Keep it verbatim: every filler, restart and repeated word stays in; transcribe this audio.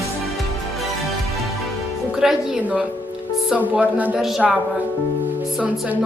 Україно, соборна держава, сонце.